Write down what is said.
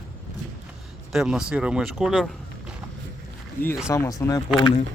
Темно-сірий миш колір. І саме основне, повний.